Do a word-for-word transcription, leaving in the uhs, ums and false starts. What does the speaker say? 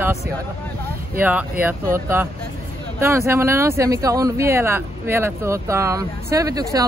Asioita. Ja, ja tuota, tämä on semmoinen asia, mikä on vielä, vielä tuota, selvityksen.